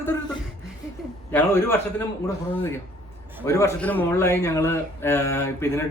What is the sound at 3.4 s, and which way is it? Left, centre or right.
Speech, centre.